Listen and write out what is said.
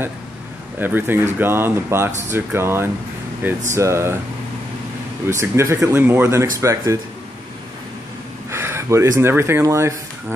Everything is gone. The boxes are gone. It was significantly more than expected. But isn't everything in life?